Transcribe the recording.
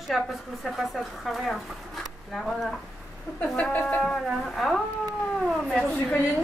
Là, parce que ça passe à travers. Là. Voilà. Voilà. Oh, merci. Du collier.